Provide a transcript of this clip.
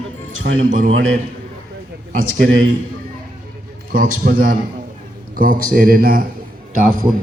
6 নম্বর ওয়ার্ডের আজকের এই কক্সবাজার Cox arena turf.